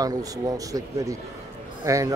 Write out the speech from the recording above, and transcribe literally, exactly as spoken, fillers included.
Bundles the Long Stick Committee. And